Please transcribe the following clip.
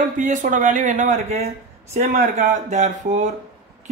பிஎஸோட value என்னவா இருக்குது? சேமாக இருக்கா? தேர்ஃபோர்.